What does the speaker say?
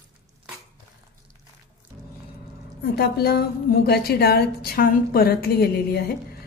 आता आपला मुगाची डाळ छान परतली गेलेली आहे.